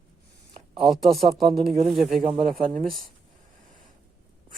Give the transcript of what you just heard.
Altta saklandığını görünce Peygamber Efendimiz.